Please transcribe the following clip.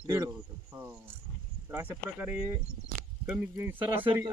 1.5 फूट. हो. तर अशा प्रकारे कमीत कमी सरासरी.